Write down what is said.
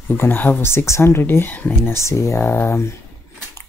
We're gonna have 600 minus.